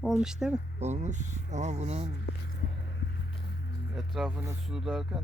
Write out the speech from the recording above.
Olmuş değil mi? Olmuş ama bunun etrafını sularken.